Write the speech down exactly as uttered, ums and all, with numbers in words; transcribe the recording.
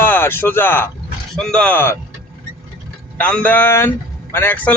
সোজা, সুন্দর। টান দেন, মানে।